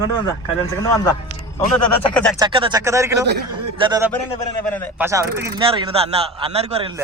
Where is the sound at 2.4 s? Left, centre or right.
Centre.